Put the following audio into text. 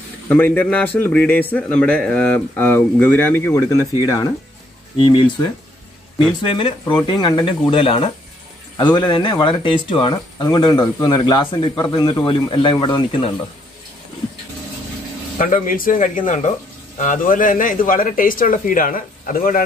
നമ്മൾ international breeders നമ്മുടെ ഗൗരാമിക്ക് കൊടുക്കുന്ന ഫീഡാണ് ഈ മീൽസ്വേം. മീൽസ്വേമിന് പ്രോട്ടീൻ കണ്ടന്റ് കൂടുതലാണ്, അതുപോലെ തന്നെ വളരെ ടേസ്റ്റുമാണ്. അതുകൊണ്ട് കണ്ടോ, ഇപ്പോൾ ഗ്ലാസിന്റെ ഇപ്പുറത്ത് നിന്നിട്ട് പോലും എല്ലാം ഇവിടെ നിൽക്കുന്നുണ്ടോ, കണ്ടോ, മീൽസ്വേം കഴിക്കുന്നുണ്ടോ. അതുപോലെ തന്നെ ഇത് വളരെ ടേസ്റ്റുള്ള ഫീഡാണ്. അതുകൊണ്ടാണ്.